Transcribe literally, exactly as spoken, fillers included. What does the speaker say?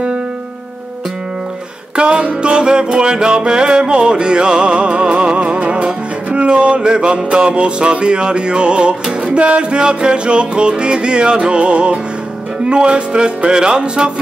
Canto de buena memoria, lo levantamos a diario desde aquello cotidiano, nuestra esperanza.